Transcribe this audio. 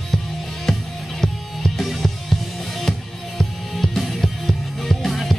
No, I